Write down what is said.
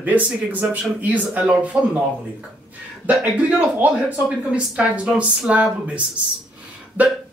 Basic exemption is allowed for normal income. The aggregate of all heads of income is taxed on slab basis. The